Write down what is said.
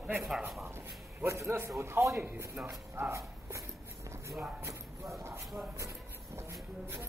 那块了嘛，我只能手掏进去，能啊。